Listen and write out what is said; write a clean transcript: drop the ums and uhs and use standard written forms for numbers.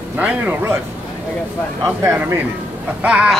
I ain't in no rush. I got fun. I'm Panamanian.